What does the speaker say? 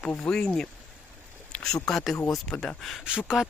Повинні шукати Господа, шукати.